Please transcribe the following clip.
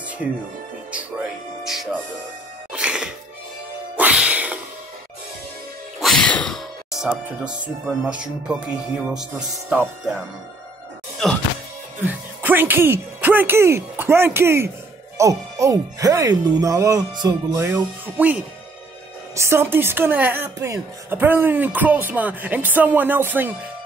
To betray each other. It's up to the Super Mushroom Poke Heroes to stop them. Cranky! Cranky! Cranky! Oh, hey, Lunala, Solgaleo. Something's gonna happen. Apparently Necrozma and someone else named